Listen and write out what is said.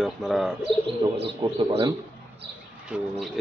আপনারা যোগাযোগ করতে পারেন। তো।